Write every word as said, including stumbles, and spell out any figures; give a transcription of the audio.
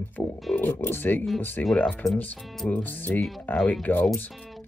But we'll, we'll see. We'll see what happens. We'll see how it goes.